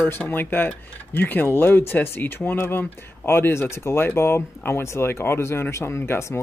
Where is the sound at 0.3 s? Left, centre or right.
Left.